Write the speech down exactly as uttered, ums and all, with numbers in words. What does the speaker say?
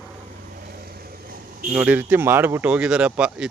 ನೋಡಿ, ಈ ರೀತಿ ಮಾಡ್ಬಿಟ್ಟು ಹೋಗಿದಾರಪ್ಪ. ಈ.